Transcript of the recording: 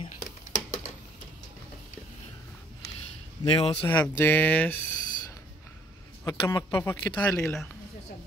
They also have this. Huwag kang magpapakita, Leila.